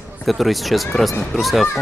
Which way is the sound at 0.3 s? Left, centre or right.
Centre.